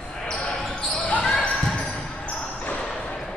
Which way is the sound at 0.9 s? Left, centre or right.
Left.